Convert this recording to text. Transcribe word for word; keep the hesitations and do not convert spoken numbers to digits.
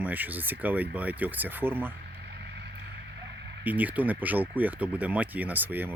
Думаю, що зацікавить багатьох ця форма. І ніхто не пожалкує, хто буде мати її на своєму.